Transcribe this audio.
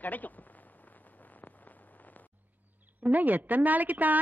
கிடைக்கும். இன்னும் எத்தனை நாளைக்கு தான்?